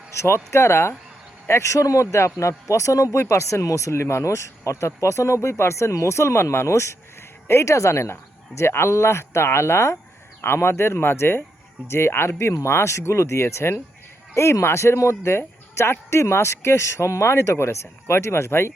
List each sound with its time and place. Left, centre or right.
0.1 s a man's voice: left